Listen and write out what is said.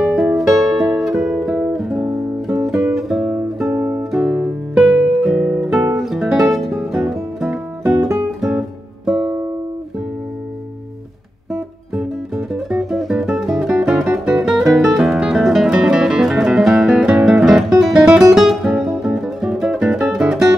(no speech)